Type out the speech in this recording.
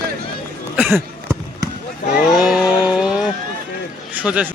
ও সোজা।